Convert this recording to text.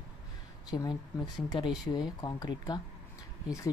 Cement mixing का ratio है concrete का। इसके।